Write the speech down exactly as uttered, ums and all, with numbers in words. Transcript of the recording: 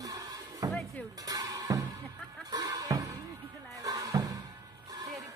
ओए छेउडी।